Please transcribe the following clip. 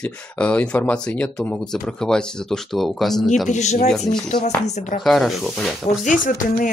Если информации нет, то могут забраковать за то, что указаны Не там неверные переживайте, никто вас не забракует. Хорошо, понятно. Вот здесь вот иные.